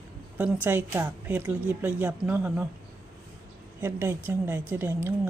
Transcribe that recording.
เพิ่นใส่กากเพชรระยิบระยับเนาะค่ะเนาะ เฮ็ดได้จั่งใดเจ๊แดงยัง